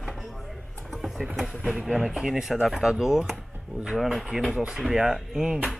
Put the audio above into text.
Sequência, eu tô ligando aqui nesse adaptador, usando aqui nos auxiliar in.